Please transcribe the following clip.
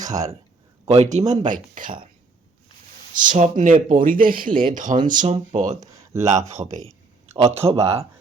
কয়টিমান ব্যাখ্যা। স্বপ্নে পরি দেখলে ধন সম্পদ লাভ হবে অথবা।